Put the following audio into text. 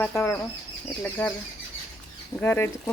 વાતાવરણમાં, એટલે ઘરે જ.